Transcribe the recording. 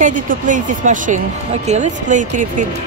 Decided to play this machine. Okay, let's play 3 feet.